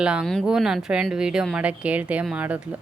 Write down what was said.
ಹಂಗೂ ನನ್ನ friend video ಮಾಡೋಕ್ಕೆ ಕೇಳಿದೆ, ಮಾಡಿದ್ಲು.